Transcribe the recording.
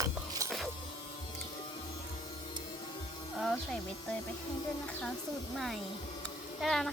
เราใส่ใบเตยไปให้ด้วยนะคะ สูตรใหม่ ได้แล้วนะ